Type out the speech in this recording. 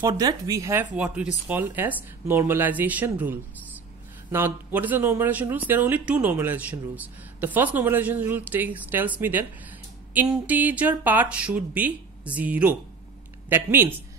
For that we have what it is called as normalization rules. Now what is the normalization rules? There are only two normalization rules. The first normalization rule tells me that integer part should be 0. That means